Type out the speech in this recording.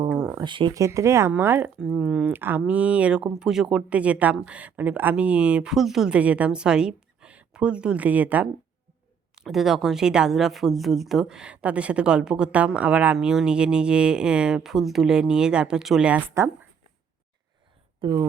সেক্ষেত্রে আমি এরকম পুজো করতে যেতাম, মানে আমি ফুল তুলতে যেতাম, সরি, ফুল তুলতে যেতাম। তো তখন সেই দাদুরা ফুল তুলতো, তাদের সাথে গল্প করতাম, আবার আমিও নিজে নিজে ফুল তুলে নিয়ে তারপর চলে আসতাম। তো।